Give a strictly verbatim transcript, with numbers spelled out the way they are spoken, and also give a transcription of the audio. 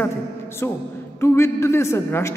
સાથે So to with the nation રાષ્ટ્ર.